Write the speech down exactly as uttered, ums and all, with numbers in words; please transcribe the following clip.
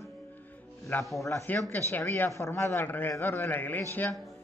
La población que se había formado alrededor de la iglesia.